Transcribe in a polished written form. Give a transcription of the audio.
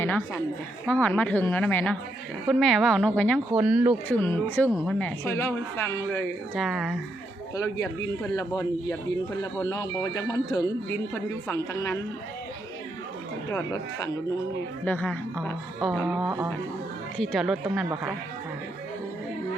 เนาะ สั่นจ้ะ มาหอนมาถึงแล้วนะแม่เนาะคุณแม่เว่าหนูก็ยังค้นลูกซึ่งซึ่งคุณแม่ คอยเล่าให้ฟังเลย จ้า เราเหยียบดินเพิ่นละบอนเหยียบดินเพิ่นละบอนน้องบอกว่ายังมันถึงดินเพิ่นอยู่ฝั่งทางนั้นเขาจอดรถฝั่งนู้นไง เลยค่ะอ๋ออ๋ออ๋อที่จอดรถตรงนั้นบ่ค่ะค่ะ โอ้ย